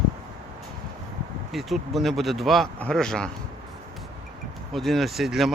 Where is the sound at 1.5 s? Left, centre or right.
Centre.